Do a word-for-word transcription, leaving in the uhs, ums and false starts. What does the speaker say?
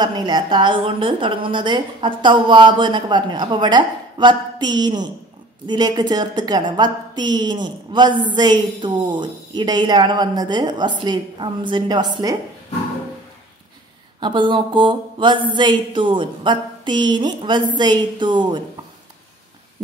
പറഞ്ഞില്ല, താ കൊണ്ട് തുടങ്ങുന്നത് അത്തവാബ് എന്നൊക്കെ പറഞ്ഞു. അപ്പൊ ഇവിടെ വത്തീനി ഇതിലേക്ക് ചേർത്തിക്കാണ്. വത്തീനി വസ്സൈത്തൂൻ ഇടയിലാണ് വന്നത് വസ്ലി, ഹംസിന്റെ വസ്ല്. അപ്പൊ ഇത് നോക്കൂ, വസ്സൈത്തൂൻ വത്തീനി വസ്സൈത്തൂൻ.